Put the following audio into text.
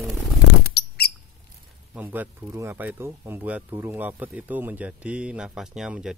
Membuat burung apa itu? Membuat burung lovebird itu menjadi nafasnya menjadi